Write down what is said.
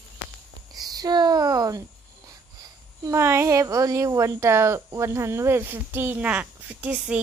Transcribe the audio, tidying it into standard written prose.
So I have only 159 56.